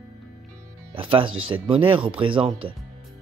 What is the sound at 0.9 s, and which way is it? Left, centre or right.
Speech, centre.